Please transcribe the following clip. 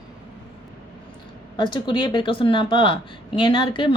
First குறியை பெருக்க சொன்னாப்பா. இங்கே என்ன இருக்குது?